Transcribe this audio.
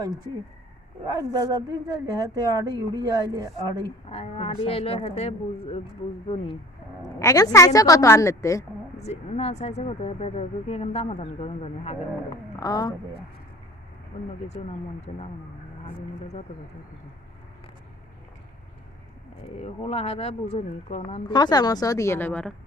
আনছি রাত বাজার দিন চাইলে হাতে আড়ি উড়ি আইলে আড়ি। আড়ি আইলো হাতে বুঝবো নি। এখন চাইছে কত আনতে? না চাইছে কত বেটা কি এখন দামাদামি করেন জানি হাগের মধ্যে। ও। অন্য কিছু না মনছে দামাদামি হাগের মধ্যে যত কথা এই হোলা হারা বুঝেনি কনান। হসা মশা দিয়ে এবার।